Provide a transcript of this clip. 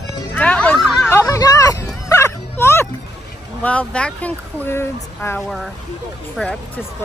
That was, oh my God! Look! Well, that concludes our trip to